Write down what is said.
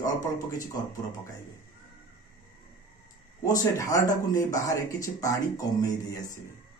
ଅଳ୍ପ ଅଳ୍ପ କିଛି କର୍ପୂର ପକାଇବେ ଓ ସେ ଢାଳଟାକୁ ନେଇ ବାହାରେ କିଛି ପାଣି କମେଇ ଦେଇ ଆସିବେ।